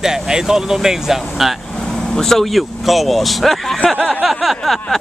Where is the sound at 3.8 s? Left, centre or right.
Centre.